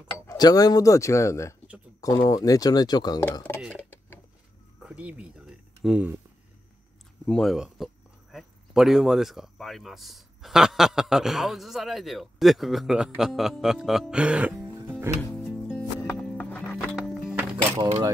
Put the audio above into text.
じゃがいもとは違うよね。ちょっとこのネチョネチョ感が。ね、クリーミーだね。うん。うまいわ。バリうまですか？バリます。顔映さないでよ。でから。ガパオラ。